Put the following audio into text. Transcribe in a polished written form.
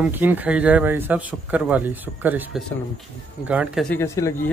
नमकीन खाई जाए भाई साहब, शक्कर वाली, शक्कर स्पेशल नमकीन। गांठ कैसी कैसी लगी है?